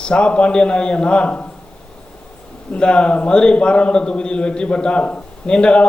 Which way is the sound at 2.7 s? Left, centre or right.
Left.